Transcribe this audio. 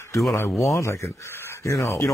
Do what I want. I can, you know.